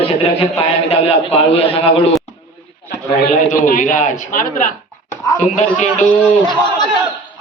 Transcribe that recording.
क्षेत्ररक्षण पाहायला मिळते आपल्याला पाळू या संघाकडून. राहिलाय तो विराज. सुंदर चेंडू.